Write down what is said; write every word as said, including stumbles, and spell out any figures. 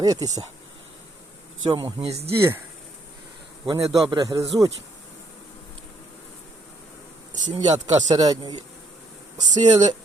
Ритися в цьому гнізді. Вони добре гризуть. Сім'я така середньої сили.